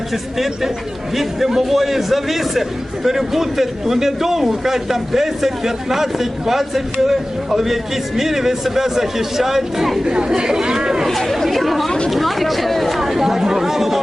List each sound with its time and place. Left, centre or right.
0.1 s a man's voice: centre
10.0 s speech: right
11.2 s speech: centre
13.0 s chatter: centre